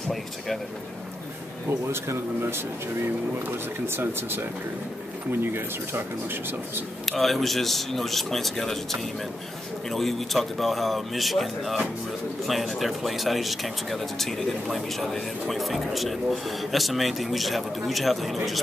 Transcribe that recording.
Play together. What was kind of the message? I mean, what was the consensus after when you guys were talking amongst yourselves? It was just, just playing together as a team. And, we talked about how Michigan, we were playing at their place, how they just came together as a team. They didn't blame each other. They didn't point fingers. And that's the main thing we just have to do. We just have to, just